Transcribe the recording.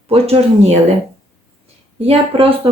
Почорніли. Я просто